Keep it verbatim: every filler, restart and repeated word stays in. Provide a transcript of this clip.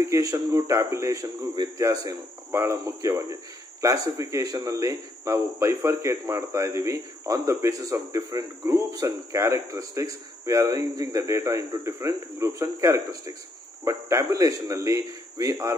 ಕ್ಲಾಸಿಫಿಕೇಶನ್ಗೂ ಟ್ಯಾಬ್ಯುಲೇಷನ್ಗೂ ವ್ಯತ್ಯಾಸ ಏನು? ಬಹಳ ಮುಖ್ಯವಾಗಿ ಕ್ಲಾಸಿಫಿಕೇಶನ್ ಅಲ್ಲಿ ನಾವು ಬೈಫರ್ಕೇಟ್ ಮಾಡ್ತಾ ಇದ್ದೀವಿ on the basis of different groups and characteristics. We are arranging the data into different groups and characteristics. But tabulation ಅಲ್ಲಿ we are.